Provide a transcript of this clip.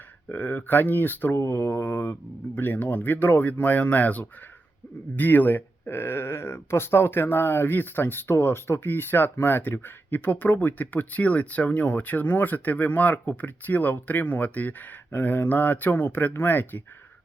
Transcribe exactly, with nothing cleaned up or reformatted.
е, каністру, блін, он, відро від майонезу біле. Е, Поставте на відстань сто сто п'ятдесят метрів і попробуйте поцілитися в нього. Чи зможете ви марку приціла утримувати е, на цьому предметі?